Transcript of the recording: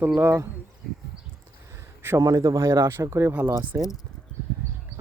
সম্মানিত ভাইয়েরা, আশা করি ভালো আছেন।